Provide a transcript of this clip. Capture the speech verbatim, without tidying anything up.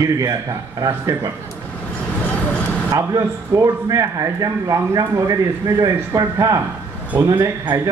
गिर गया था रास्ते पर। अब जो स्पोर्ट्स में high jump, long jump वगैरह इसमें जो एक्सपर्ट था, उन्होंने एक हाई जंप।